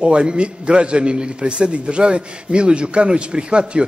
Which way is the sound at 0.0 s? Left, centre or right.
Right.